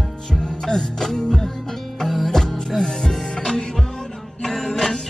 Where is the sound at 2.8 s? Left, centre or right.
Left.